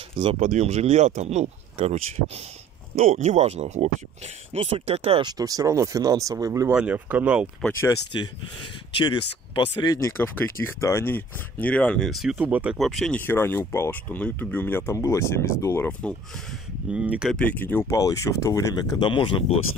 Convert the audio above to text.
За подъем жилья там, ну, короче. Ну, неважно, в общем. Но суть какая, что все равно финансовые вливания в канал по части через посредников каких-то, они нереальные. С Ютуба так вообще ни хера не упало, что на Ютубе у меня там было 70 долларов, ну, ни копейки не упало еще в то время, когда можно было.